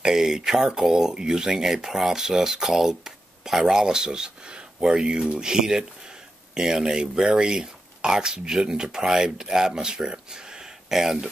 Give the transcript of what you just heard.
A charcoal using a process called pyrolysis, where you heat it in a very oxygen-deprived atmosphere. And